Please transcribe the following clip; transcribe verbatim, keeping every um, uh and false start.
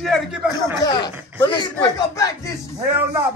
She had to get back on my But listen, break her back, did she? Hell no.